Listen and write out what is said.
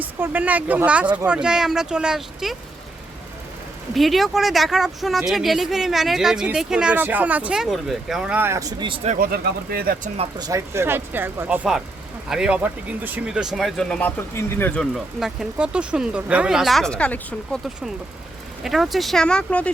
করবেন না, একদম লাস্ট হাতছাড়া করবেন না। পর্যায়ে আমরা চলে আসছি। ভিডিও করে দেখার অপশন আছে, ডেলিভারি ম্যানের কাছে দেখে নেওয়ার অপশন আছে। করবে, কেননা 120 টাকা গজের কাপড় পেয়ে যাচ্ছেন মাত্র 60 টাকা। 60 টাকা গজ। অফার। আর এই অফারটি কিন্তু সীমিত সময়ের জন্য, মাত্র 3 দিনের জন্য। দেখেন কত সুন্দর, হ্যাঁ, এটা হবে last colour। last Collection কত সুন্দর। এটা হচ্ছে শ্যামা ক্লথ।